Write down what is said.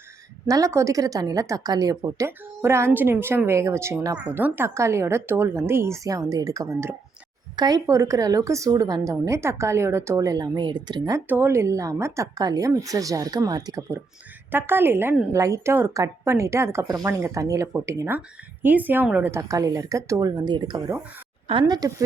நல்லா கொதிக்கிற தண்ணியில் தக்காளியை போட்டு ஒரு 5 நிமிஷம் வேக வச்சிங்கன்னா போதும். தக்காளியோட தோல் வந்து ஈஸியாக வந்து எடுக்க வந்துடும். கை பொறுக்கிற அளவுக்கு சூடு வந்தவுடனே தக்காளியோட தோல் எல்லாமே எடுத்துருங்க. தோல் இல்லாமல் தக்காளியை மிக்சர் ஜாருக்கு மாற்றிக்க போகிறோம். தக்காளியில் லைட்டாக ஒரு கட் பண்ணிவிட்டு அதுக்கப்புறமா நீங்கள் தண்ணியில் போட்டிங்கன்னா ஈஸியாக உங்களோட தக்காளியில் இருக்க தோல் வந்து எடுக்க வரும். அந்த டிப்.